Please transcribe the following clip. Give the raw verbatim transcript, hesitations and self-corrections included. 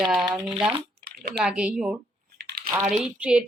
নিলাম, লাগেই ওর। আর এই ট্রে।